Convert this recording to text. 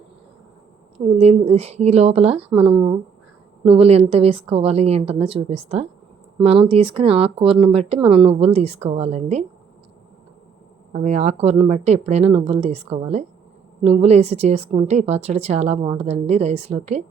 ఈ లోపల మనము నువ్వులు ఎంత వేసుకోవాలి ఏంటన్నా చూపిస్తా. మనం తీసుకునే ఆకుకూరను బట్టి మనం నువ్వులు తీసుకోవాలండి. అవి ఆకుకూరను బట్టి ఎప్పుడైనా నువ్వులు తీసుకోవాలి. నువ్వులు వేసి చేసుకుంటే ఈ పచ్చడి చాలా బాగుంటుందండి రైస్లోకి.